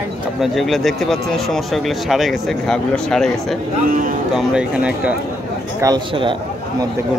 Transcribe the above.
আপনারা যেগুলো দেখতে পাচ্ছেন সমস্যাগুলো সারে গেছে, ঘাগুলো সারে গেছে। তো আমরা এখানে একটা কালসেরা মধ্যে গরু।